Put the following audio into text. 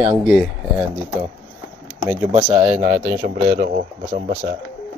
Angge, ayan dito. Medyo basa, ayan, nakita yung sombrero ko, basang-basa.